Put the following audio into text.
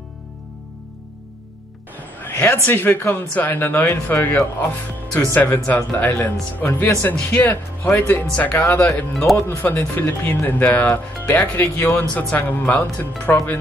Herzlich willkommen zu einer neuen Folge Off to 7000 Islands. Und wir sind hier heute in Sagada im Norden von den Philippinen, in der Bergregion, sozusagen im Mountain Province.